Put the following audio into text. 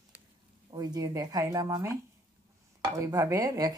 ওই যে দেখাইলাম আমি, ওইভাবে রেখে।